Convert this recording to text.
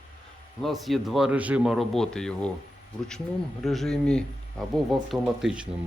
У нас є два режими роботи його: в ручному режимі або в автоматичному.